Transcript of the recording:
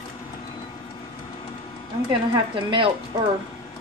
I'm going to have to melt or